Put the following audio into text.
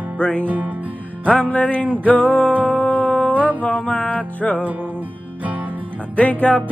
Brain. I'm letting go of all my trouble. I think I'll